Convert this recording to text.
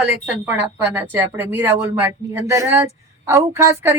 Collection પણ આપવાના છે આપણે મીરા વોલમાર્ટની અંદર જ. આવું ખાસ કરી.